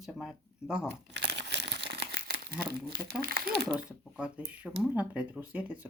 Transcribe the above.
Це має багато гарбузика. Я просто показую, що можна притрусити.